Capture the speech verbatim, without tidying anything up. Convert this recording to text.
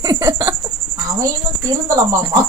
அவன் இன்னும் திருந்தலமாமா.